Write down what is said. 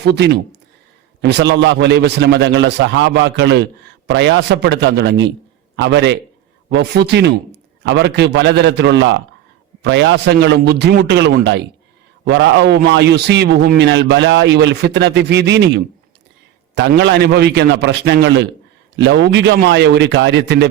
ഫുതിനു, നബി സല്ലല്ലാഹു അലൈഹി വസല്ലമ തങ്ങളുടെ സഹാബാക്കൾ പ്രയാസപ്പെടുത്താൻ തുടങ്ങി അവരെ. വഫുതിനു, അവർക്ക് പലതരത്തിലുള്ള പ്രയാസങ്ങളും ബുദ്ധിമുട്ടുകളും ഉണ്ടായി. വറഅഉ മാ യുസീബുഹും മിനൽ ബലാഇ വൽ ഫിത്നതി ഫീ ദീനിഹിം, തങ്ങൾ അനുഭവിക്കുന്ന പ്രശ്നങ്ങൾ ലൗകികമായ ഒരു കാര്യത്തിന്റെ